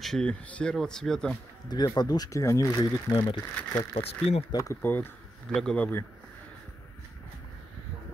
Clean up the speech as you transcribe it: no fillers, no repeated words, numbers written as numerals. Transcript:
Серого цвета две подушки, они уже идут memory, как под спину, так и для головы.